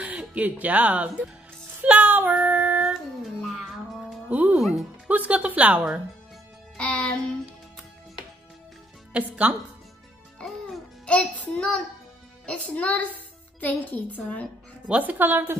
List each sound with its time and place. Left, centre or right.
0.0 s speech: centre
1.8 s child singing: centre
2.8 s music: centre
4.3 s speech: centre
4.6 s speech: centre
5.0 s a woman's voice: centre
6.8 s music: centre
9.1 s speech: centre
11.1 s music: centre
13.6 s a woman's voice: left
14.9 s speech: centre